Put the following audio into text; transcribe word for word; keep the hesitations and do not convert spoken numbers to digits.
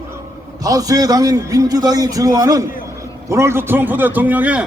다수의 당인 민주당이 주도하는 도널드 트럼프 대통령의.